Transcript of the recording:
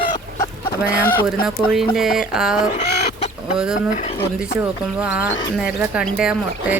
അപ്പോൾ ഞാൻ പൊരുന്ന കോഴീന്റെ ആ ഇതൊന്ന് പൊന്തിച്ച് നോക്കുമ്പോൾ ആ നേരത്തെ കണ്ട ആ മുട്ട.